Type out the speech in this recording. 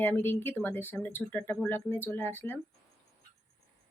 আমি রিঙ্কি, তোমাদের সামনে ছোট্ট একটা ভ্লগ নিয়ে চলে আসলাম।